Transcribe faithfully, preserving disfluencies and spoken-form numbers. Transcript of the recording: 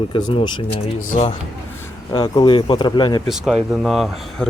Велике зношення із-за е, коли потрапляння піска йде на.